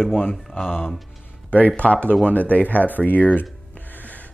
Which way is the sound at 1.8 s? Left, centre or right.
Left.